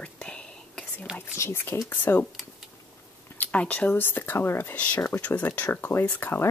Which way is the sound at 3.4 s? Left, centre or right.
Centre.